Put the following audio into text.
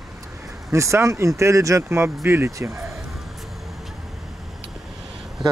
Nissan Intelligent Mobility.